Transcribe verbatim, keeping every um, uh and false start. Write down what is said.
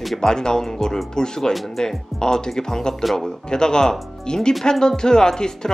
되게 많이 나오는 거를 볼 수가 있는데 아, 되게 반갑더라고요. 게다가 independent artist.